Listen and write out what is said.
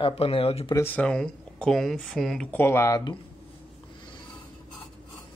A panela de pressão com um fundo colado.